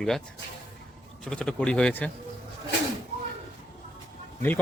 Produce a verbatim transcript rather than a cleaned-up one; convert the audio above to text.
গাছ ছোট ছোট কড়ি হয়েছে। নীল।